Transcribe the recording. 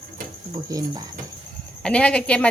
บ่เห็นบาด อันนี้เฮาก็เก็บมา